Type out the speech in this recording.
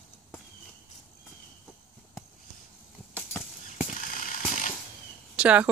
Sea.